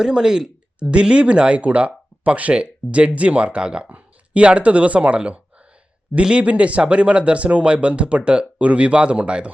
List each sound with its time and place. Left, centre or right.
0.0 s speech: centre
3.8 s speech: right